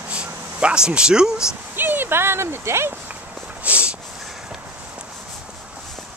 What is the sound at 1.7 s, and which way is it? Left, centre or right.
Speech, right.